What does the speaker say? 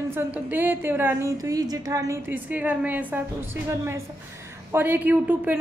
तो दे देवरानी, तो ये जेठानी, तो इसके घर में ऐसा, तो उसके घर में ऐसा। और एक यूट्यूब पे।